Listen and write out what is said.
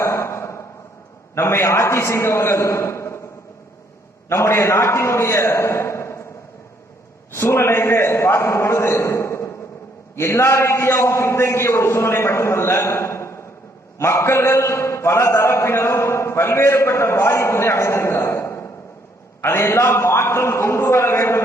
நம்மை ஆட்சி செய்தவர்கள் நம்முடைய நாட்டினுடைய சூழ்நிலையிலே பார்க்கும் பொழுது எல்லா ரீதியாகவும் பின்தங்கிய ஒரு சூழ்நிலை மட்டுமல்ல, மக்கள்கள் பல தரப்பினரும் பல்வேறுபட்ட பாதிப்புகளை அடைந்திருக்கிறார்கள். அதையெல்லாம் மாற்றம் கொண்டு வர வேண்டும்.